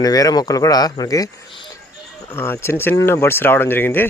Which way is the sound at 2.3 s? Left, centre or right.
Left.